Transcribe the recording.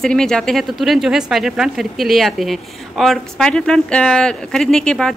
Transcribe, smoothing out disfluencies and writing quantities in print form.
में जाते हैं तो तुरंत जो है स्पाइडर प्लांट खरीद के ले आते हैं। और स्पाइडर प्लांट खरीदने के बाद।